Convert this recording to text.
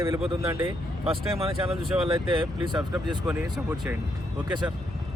వెళ్ళిపోతుందండి. First time మన channel చూసే వాళ్ళైతే ప్లీజ్ సబ్స్క్రైబ్ చేసుకొని సపోర్ట్ చేయండి. Okay sir.